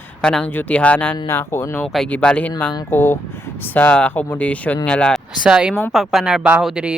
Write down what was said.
Kanang dutyhanan nako, no, kay gibalhin man ko sa accommodation nga sa imong pagpanarbaho diri.